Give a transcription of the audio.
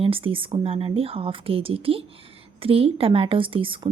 తీసుకున్నానండి. హాఫ్ కేజీకి 3 టమాటోస్ తీసుకున్నాను.